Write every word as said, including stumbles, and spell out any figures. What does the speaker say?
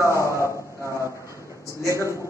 uh, uh, leather.